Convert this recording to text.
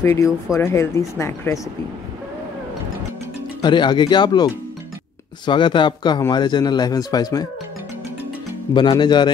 Video for a healthy snack recipe. अरे आगे क्या आप लोग, स्वागत है आपका हमारे channel life and spice में। बनाने जा रहे